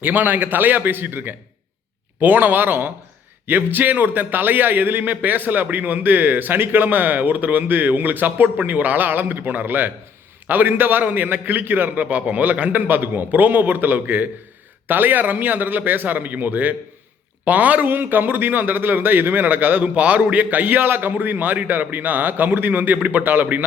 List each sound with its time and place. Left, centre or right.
0.0 s a man's voice: right